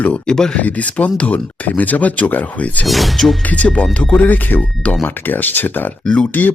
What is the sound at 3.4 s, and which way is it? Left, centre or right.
Speech, left.